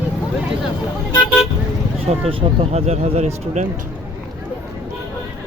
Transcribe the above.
শত শত হাজার হাজার স্টুডেন্ট।